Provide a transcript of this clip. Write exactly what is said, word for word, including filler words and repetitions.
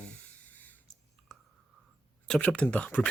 쩝쩝댄다. 불편.